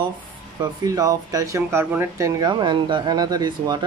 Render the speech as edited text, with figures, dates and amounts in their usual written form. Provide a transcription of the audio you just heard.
Field of calcium carbonate 10 gram and another is water.